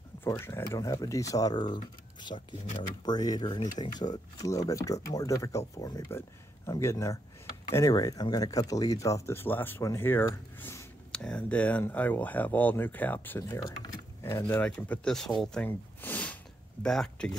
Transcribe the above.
Unfortunately, I don't have a desolder sucking or braid or anything, so it's a little bit more difficult for me, but I'm getting there. At any rate, I'm going to cut the leads off this last one here, and then I will have all new caps in here. And then I can put this whole thing back together.